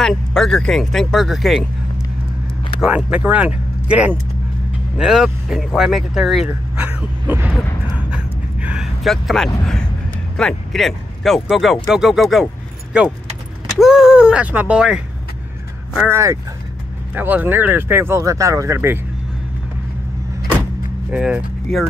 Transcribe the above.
On, Burger King. Think Burger King. Go on, make a run. Get in. Nope, didn't quite make it there either. Chuck, come on. Come on, get in. Go, go, go, go, go, go, go, go. Woo, that's my boy. All right. That wasn't nearly as painful as I thought it was going to be. You're